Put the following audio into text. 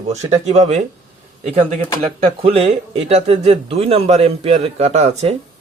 সেটা কিভাবে? এখান থেকে প্লাগটা খুলে এটাতে যে 2 নাম্বার এম্পিয়ারের কাটা আছে।